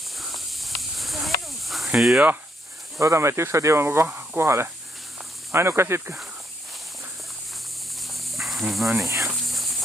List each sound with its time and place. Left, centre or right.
0.2 s snake: centre
2.0 s speech: centre
3.0 s speech: right
8.1 s dog: centre
9.3 s cricket: centre